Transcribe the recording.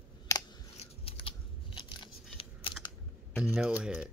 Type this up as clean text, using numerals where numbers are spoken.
A no hit.